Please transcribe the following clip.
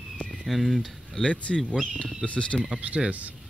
And let's see what the system upstairs.